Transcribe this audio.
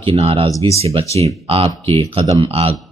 की नाराज़गी से बचें, आपके कदम आग।